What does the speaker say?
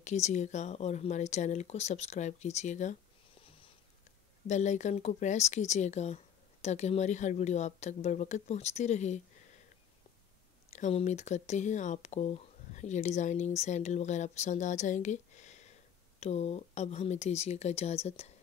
कीजिएगा और हमारे चैनल को सब्सक्राइब कीजिएगा, बेल आइकन को प्रेस कीजिएगा ताकि हमारी हर वीडियो आप तक बर वक्त पहुंचती रहे। हम उम्मीद करते हैं आपको ये डिज़ाइनिंग सैंडल वगैरह पसंद आ जाएंगे। तो अब हमें दीजिएगा इजाज़त।